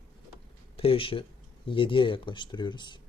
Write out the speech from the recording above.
pH'i 7'ye yaklaştırıyoruz.